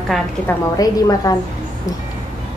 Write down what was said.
Kita mau ready makan. Nih.